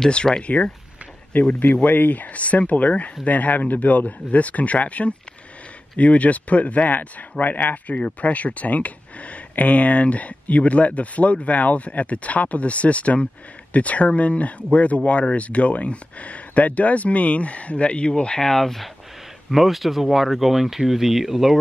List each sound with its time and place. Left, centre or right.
0.1 s speech: left
1.3 s speech: left
18.5 s speech: centre
19.5 s speech: centre